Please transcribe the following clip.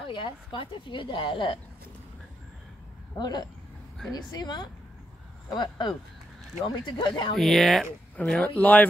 Oh yes, quite a few there, look. Oh look, can you see Mark? Oh, you want me to go down Yeah, I mean, live.